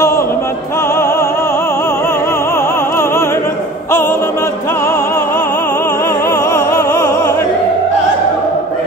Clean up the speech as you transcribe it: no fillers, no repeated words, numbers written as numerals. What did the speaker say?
All of my time, all of my time.